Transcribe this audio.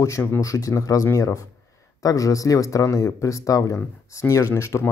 Очень внушительных размеров. Также с левой стороны представлен снежный штурмовик.